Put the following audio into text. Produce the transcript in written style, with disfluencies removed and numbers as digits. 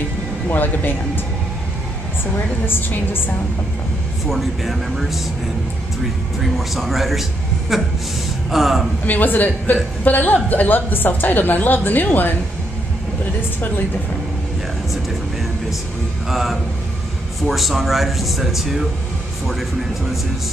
More like a band. So where did this change of sound come from? 4 new band members and three more songwriters. I mean, was it a... But I loved the self-titled and I love the new one, but it is totally different. Yeah, it's a different band, basically. 4 songwriters instead of 2, 4 different influences.